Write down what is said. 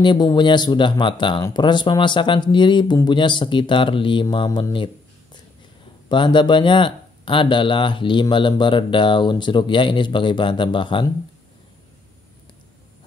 Ini bumbunya sudah matang. Proses pemasakan sendiri bumbunya sekitar 5 menit. Bahan tambahannya adalah 5 lembar daun jeruk ya, ini sebagai bahan tambahan.